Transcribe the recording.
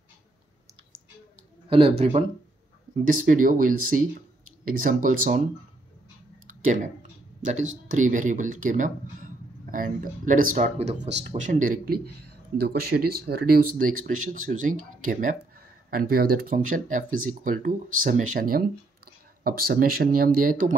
Hello everyone, in this video we'll see examples on Kmap, that is three variable Kmap. And let us start with the first question directly. The question is reduce the expressions using Kmap, and we have that function f is equal to summation m. अब summation m दिया है तो।